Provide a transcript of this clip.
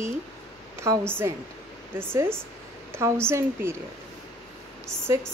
Thousand. This is thousand period. 6.